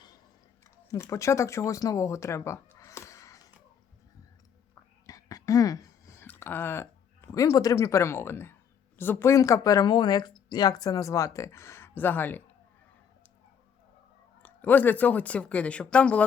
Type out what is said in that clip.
Початок чогось нового треба. Їм потрібні перемовини. Зупинка, перемовини, як це назвати взагалі. Ось для цього ці вкиди, щоб там була.